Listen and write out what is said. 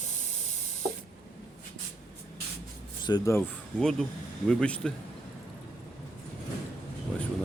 Все, дав воду, вибачте. Ось вона.